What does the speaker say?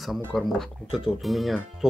Саму кормушку. Вот это вот у меня.